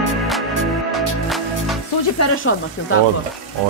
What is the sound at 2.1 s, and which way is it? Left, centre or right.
Speech, left.